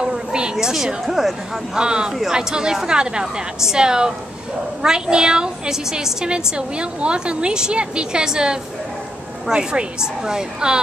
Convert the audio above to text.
We're being too. Yes, it could, on how we feel. I totally forgot about that. So right now, as you say, it's timid, so we don't walk on leash yet because of we freeze. Right.